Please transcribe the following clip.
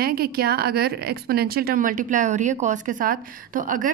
कि क्या अगर exponential term multiply हो रही है कॉस के साथ, तो अगर।